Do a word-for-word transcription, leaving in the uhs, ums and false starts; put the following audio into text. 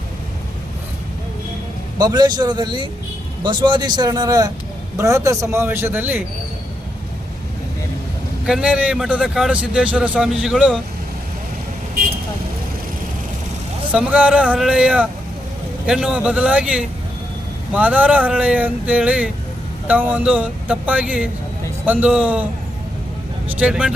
ಬಬಲೇಶ್ವರದಲ್ಲಿ ಬಸವಾದಿ ಶರಣರ ಬೃಹತ್ ಸಮಾವೇಶದಲ್ಲಿ ಕನ್ನೇರಿ ಮಠದ ಕಾಡಸಿದ್ದೇಶ್ವರ ಸ್ವಾಮೀಜಿಗಳು ಸಮಗಾರ ಹರಳಯ್ಯ ಎನ್ನುವ ಬದಲಾಗಿ ಮಾದಾರ ಹರಳಯ್ಯ ಅಂತೇಳಿ ತಾವು ಒಂದು ತಪ್ಪಾಗಿ ಒಂದು ಸ್ಟೇಟ್ಮೆಂಟ್.